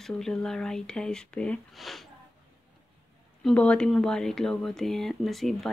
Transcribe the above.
रसूलुल्लाह राइट है इस पे। बहुत ही मुबारक लोग होते हैं, नसीब।